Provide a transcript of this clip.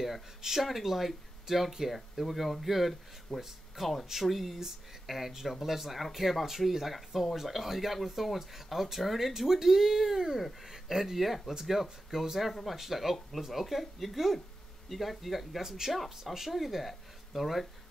Shining light, don't care. Then we're going good. We're calling trees, and you know, Maleficent's like, I don't care about trees. I got thorns. Like, oh, you got with thorns. I'll turn into a deer. And yeah, let's go. Goes after Mike. She's like, oh, Maleficent's like, okay, you're good. You got some chops. I'll show you that. All right.